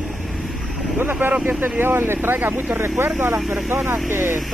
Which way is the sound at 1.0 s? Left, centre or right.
Right.